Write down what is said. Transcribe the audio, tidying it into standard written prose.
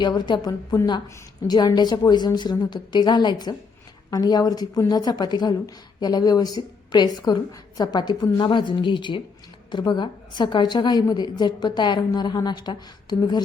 यावरती आपण पुन्हा जे अंड्याच्या पोळीचं मिश्रण होतं ते घालायचं आणि यावरती पुन्हा चपाती घालून याला व्यवस्थित प्रेस करून चपाती पुन्हा भाजून घ्यायची. तर बघा, सकाळच्या घाईमध्ये झटपट तयार होणारा हा नाश्ता तुम्ही घर.